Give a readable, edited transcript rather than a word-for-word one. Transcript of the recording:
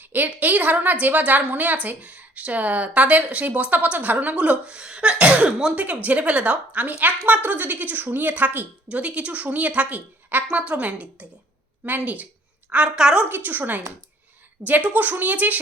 এই ধারণা যে বা যার মনে আছে তাদের সেই বস্তা পচা ধারণাগুলো মন থেকে ঝেড়ে ফেলে দাও। আমি একমাত্র যদি কিছু শুনিয়ে থাকি, একমাত্র ম্যান্ডির থেকে, ম্যান্ডির, আর কারোর কিছু শোনাইনি। যেটুকু শুনিয়েছি।